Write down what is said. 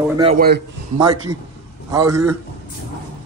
And that way, Mikey out here.